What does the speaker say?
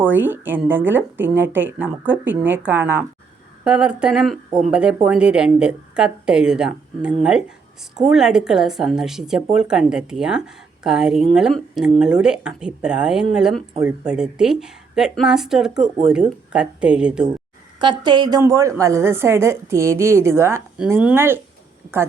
പോയി എന്തെങ്കിലും തിന്നട്ടെ. നമുക്ക് പിന്നെ കാണാം. പ്രവർത്തനം 9.2. കത്തെഴുതാം. നിങ്ങൾ സ്കൂൾ അടുക്കള സന്ദർശിച്ചപ്പോൾ കണ്ടെത്തിയ കാര്യങ്ങളും നിങ്ങളുടെ അഭിപ്രായങ്ങളും ഉൾപ്പെടുത്തി ഹെഡ്മാസ്റ്റർക്ക് ഒരു കത്തെഴുതൂ. കത്തെഴുതുമ്പോൾ വലത് സൈഡ് തീയതി എഴുതുക. നിങ്ങൾ.